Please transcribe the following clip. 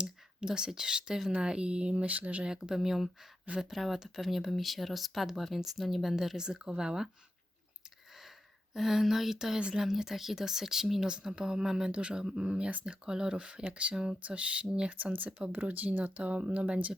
dosyć sztywna i myślę, że jakbym ją wyprała, to pewnie by mi się rozpadła, więc no nie będę ryzykowała. No i to jest dla mnie taki dosyć minus, no bo mamy dużo jasnych kolorów, jak się coś niechcący pobrudzi, no to no będzie